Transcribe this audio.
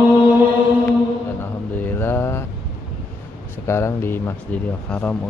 Dan alhamdulillah sekarang di Masjidil Haram.